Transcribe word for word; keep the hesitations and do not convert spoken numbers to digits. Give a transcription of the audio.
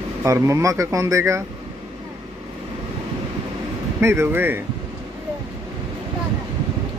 और मम्मा का कौन देगा? नहीं दोगे?